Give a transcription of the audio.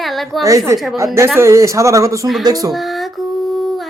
আল্লাহ গো, আমার সংসার এই যে আর দেখছো, এই সাদাটা কত সুন্দর দেখছো? আল্লাহ গো।